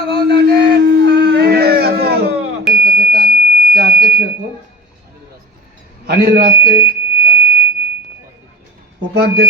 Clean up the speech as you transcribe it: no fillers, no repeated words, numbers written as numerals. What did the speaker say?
प्रतिष्ठानचे अध्यक्ष अनिल रास्ते, उपाध्यक्ष.